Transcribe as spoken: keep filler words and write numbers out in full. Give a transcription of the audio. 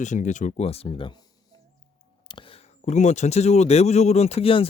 주시는 게 좋을 것 같습니다. 그리고 뭐 전체적으로 내부적으로는 특이한.